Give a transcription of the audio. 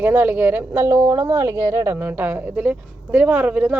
നാളികേരം നല്ലോണം നാളികേരം ഇടണം കേട്ടോ. ഇതിൽ വറവിൽ.